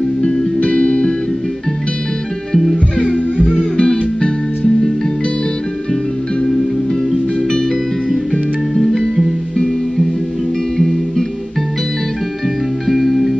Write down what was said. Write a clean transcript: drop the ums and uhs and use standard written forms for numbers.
(no speech)